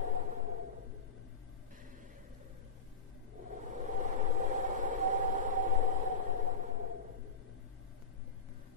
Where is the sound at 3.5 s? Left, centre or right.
Right.